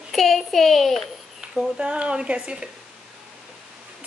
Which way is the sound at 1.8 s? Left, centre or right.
Right.